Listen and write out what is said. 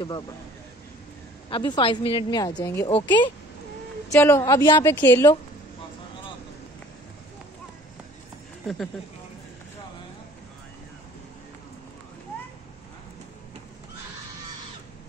बाबा अभी 5 मिनट में आ जाएंगे। ओके चलो अब यहाँ पे खेल लो।